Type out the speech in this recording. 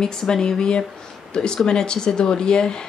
Mix बनी हुई है। तो इसको मैंने अच्छे से धो लिया है।